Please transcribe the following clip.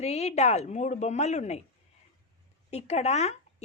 3 doll, 3 బొమ్మలు ఉన్నాయి ఇక్కడ.